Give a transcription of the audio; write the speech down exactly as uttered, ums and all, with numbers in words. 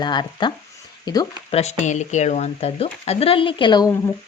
ಅರ್ಥ. ಇದು ಪ್ರಶ್ನೆಯಲ್ಲಿ ಕೇಳುವಂಥದ್ದು. ಅದರಲ್ಲಿ ಕೆಲವು.